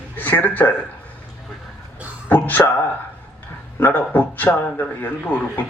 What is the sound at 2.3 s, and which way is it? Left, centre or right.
Speech, left.